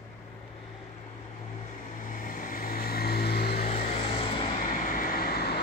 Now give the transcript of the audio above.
(no speech)